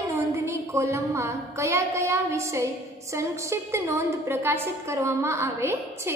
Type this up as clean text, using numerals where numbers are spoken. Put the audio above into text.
નોંધની કોલમમાં કયા કયા વિષય સંક્ષિપ્ત નોંધ પ્રકાશિત કરવામાં આવે છે?